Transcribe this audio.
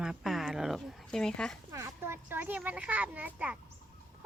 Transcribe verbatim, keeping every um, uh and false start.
หมาป่าเหรอลูกใช่ไหมคะ หมาตัวตัวที่มันคาบนะจาก